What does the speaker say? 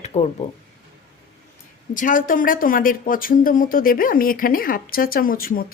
করব। ঝাল তোমরা তোমাদের পছন্দ মতো দেবে। আমি এখানে হাফ চা চামচ মতো।